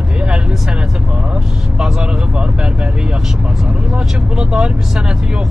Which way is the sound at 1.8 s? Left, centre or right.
Centre.